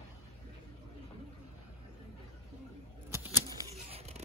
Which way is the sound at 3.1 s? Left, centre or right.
Centre.